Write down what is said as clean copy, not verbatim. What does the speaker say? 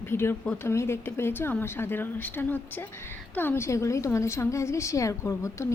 ভিডিওর প্রথমেই দেখতে পেয়েছো আমার স্বাদের অনুষ্ঠান হচ্ছে, তো আমি সেগুলোই তোমাদের সঙ্গে আজকে শেয়ার করব। তো।